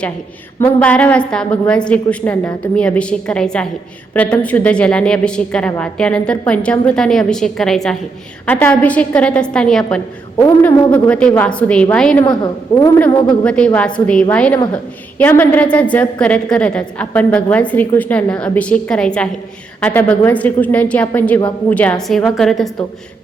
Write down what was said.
आहे. मग 12 वाजता भगवान श्रीकृष्णांना तुम्ही अभिषेक करायचा आहे. प्रथम शुद्ध जलाने अभिषेक करावा, त्यानंतर पंचामृताने अभिषेक करायचा आहे. आता अभिषेक करत असताना आपण ओम नमो भगवते वासुदेवाय नमः, ओम नमो भगवते वासुदेवाय नमः या मंत्राचा जप करत करतच आपण भगवान श्रीकृष्णांना अभिषेक करायचा आहे. आता भगवान श्रीकृष्णांची आपण जेव्हा पूजा सेवा करत असतो.